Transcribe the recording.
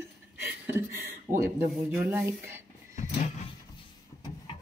OFW like.